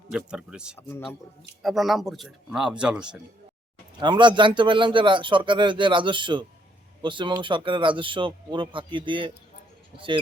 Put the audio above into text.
গ্রেপ্তার করেছি। আপনার নাম পরিচয়? আপনার নাম পরিচয়? না, আফজাল হোসেন। আমরা জানতে পারলাম যে সরকারের যে রাজস্ব, পশ্চিমবঙ্গ সরকারের রাজস্ব পুরো ফাঁকি দিয়ে সে।